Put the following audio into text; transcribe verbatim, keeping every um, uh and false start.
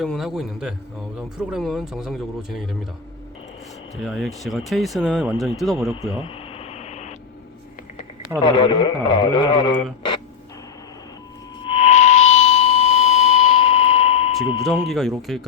프로그램은 하고 있는데 어, 우선 프로그램은 정상적으로 진행이 됩니다. 제 아예 제가 케이스는 완전히 뜯어버렸고요. 하나 둘 하나 둘 하나 둘. 지금 무전기가 이렇게.